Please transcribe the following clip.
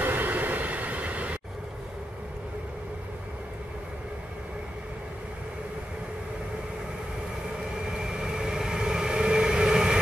(no speech)